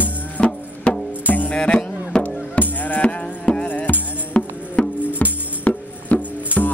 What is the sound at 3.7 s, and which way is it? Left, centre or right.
Music, left.